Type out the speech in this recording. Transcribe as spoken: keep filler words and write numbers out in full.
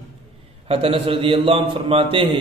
हज़रत अनस रज़ी अल्लाह अन्हु फरमाते हैं।